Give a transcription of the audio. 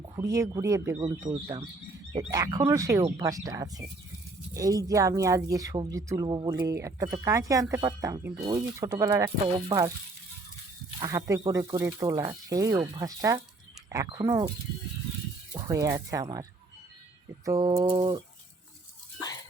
ঘুরিয়ে ঘুরিয়ে বেগুন তুলতাম। এখনও সেই অভ্যাসটা আছে। এই যে আমি আজকে সবজি তুলবো বলে একটা তো কাঁচি আনতে পারতাম, কিন্তু ওই যে ছোটোবেলার একটা অভ্যাস, হাতে করে করে তোলা, সেই অভ্যাসটা এখনও হয়ে আছে আমার। তো।